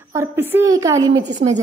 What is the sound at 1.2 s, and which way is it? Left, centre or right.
Speech, right.